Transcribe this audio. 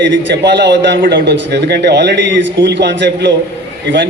ఇది చెప్పాలా వద్దా అని కూడా డౌట్ వచ్చింది, ఎందుకంటే ఆల్రెడీ ఈ స్కూల్ కాన్సెప్ట్లో ఇవన్నీ.